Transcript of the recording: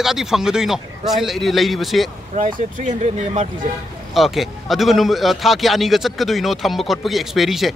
ꯀꯥꯗꯤ ꯐꯪꯒꯗꯣꯏꯅꯣ ꯁꯤ ꯂꯩꯔꯤꯕꯁꯤ? ꯄ꯭ꯔꯥꯏꯁꯁꯦ 300 ꯅꯤ MRPꯁꯦ. ꯑꯣꯀꯦ, ꯑꯗꯨꯒ ꯊꯥ ꯀꯌꯥꯅꯤꯒ ꯆꯠꯀꯗꯣꯏꯅꯣ ꯊꯝꯕ ꯈꯣꯠꯄꯒꯤ ꯑꯦꯛꯁꯄꯥꯏꯔꯤꯁꯦ?